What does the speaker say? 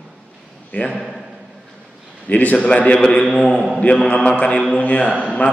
Ya. Jadi setelah dia berilmu, dia mengamalkan ilmunya,